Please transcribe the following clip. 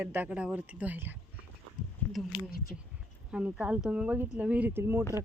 दगडावरती धुवायला धुवून घ्यायचे. आणि काल तुम्ही बघितलं विहिरीतील मोटर.